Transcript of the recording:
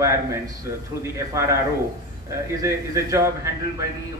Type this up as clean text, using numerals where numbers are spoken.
Requirements through the FRRO is a job handled by the